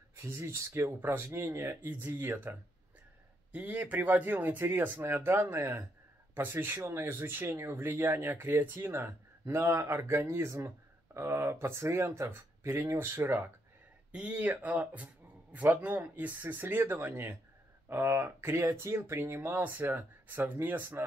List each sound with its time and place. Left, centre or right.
0.1 s speech: right
3.5 s speech: right
6.3 s speech: right
14.1 s speech: centre